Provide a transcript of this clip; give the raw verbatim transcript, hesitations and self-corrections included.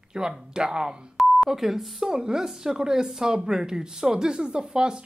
You are dumb. Okay, so let's check out a subreddit. So this is the first